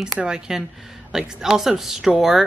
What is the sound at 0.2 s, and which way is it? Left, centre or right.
Speech, centre.